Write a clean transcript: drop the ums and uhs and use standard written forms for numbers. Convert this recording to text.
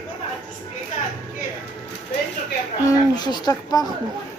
Щось так пахне.